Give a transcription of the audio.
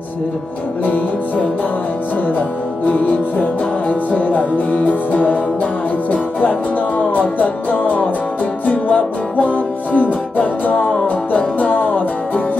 Leeds United, Leeds United, Leeds United. The North, we do what we want to. The North, we